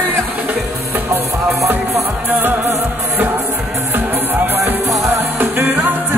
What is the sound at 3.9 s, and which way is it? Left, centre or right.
Music, right.